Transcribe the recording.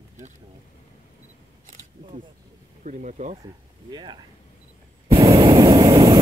This is pretty much awesome. Yeah.